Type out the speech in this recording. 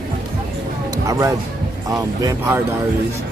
I read Vampire Diaries.